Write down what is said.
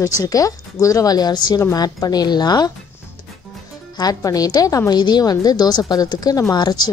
வச்சுருக்க குதிரைவாலி அரிசியும் நம்ம ஆட் பண்ணிடலாம். ஆட் பண்ணிவிட்டு நம்ம இதையும் வந்து தோசை பதத்துக்கு நம்ம அரைச்சி.